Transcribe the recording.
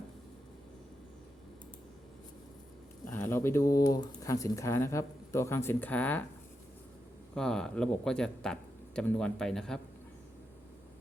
เราไปดูคลังสินค้านะครับ ตัวคลังสินค้า ก็ระบบก็จะตัดจำนวนไปนะครับ